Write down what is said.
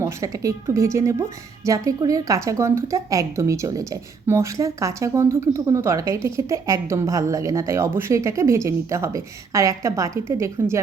মশলাটাকে একটু ভেজে নেব, যাতে করে কাঁচা গন্ধটা একদমই চলে যায়। মশলার কাঁচা গন্ধ কিন্তু কোনো তরকারিতে খেতে একদম ভালো লাগে না, তাই অবশ্যই এটাকে ভেজে নিতে হবে। আর একটা বাটিতে দেখুন যে।